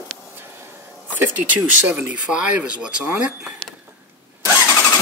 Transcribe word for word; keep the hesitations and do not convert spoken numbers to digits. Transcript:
fifty-two seventy-five is what's on it.